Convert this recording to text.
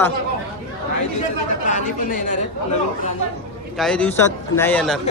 काही दिवसात प्राणी पण येणार आहेत, नवीन प्राणी. काही दिवसात नाही येणार.